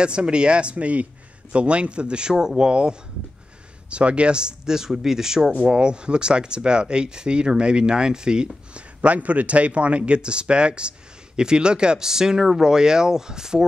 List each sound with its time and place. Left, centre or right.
0.0 s speech: centre